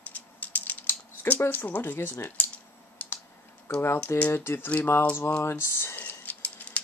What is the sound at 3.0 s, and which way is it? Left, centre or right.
Computer keyboard, left.